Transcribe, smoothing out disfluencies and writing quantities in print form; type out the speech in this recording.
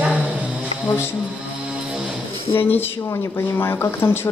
В общем, я ничего не понимаю, как там.